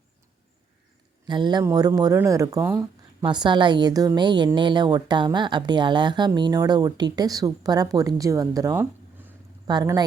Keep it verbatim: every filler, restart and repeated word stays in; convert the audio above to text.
நல்லா மொறு மொறுன்னு இருக்கும். மசாலா எதுவுமே எண்ணெயில் ஒட்டாமல் அப்படி அழகாக மீனோடு ஒட்டிட்டு சூப்பராக பொரிஞ்சு வந்துடும். பாருங்கள், நான்.